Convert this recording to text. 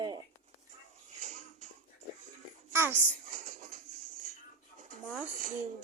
Us. Must.